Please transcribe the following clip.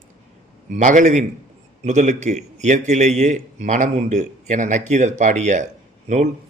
மகளிரின் நுதலுக்கு இயற்கையிலேயே மனம் உண்டு என நக்கீரர் பாடிய நூல்.